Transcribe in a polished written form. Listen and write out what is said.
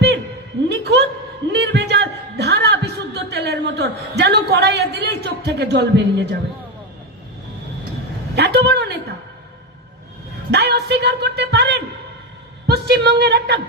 নিখুঁত নির্ভেজাল ধারা বিশুদ্ধ তেলের মতো, যেন কড়াইয়ে দিলেই চোখ থেকে জল বেরিয়ে যাবে। এত বড় নেতা, দায় অস্বীকার করতে পারেন? পশ্চিমবঙ্গের একটা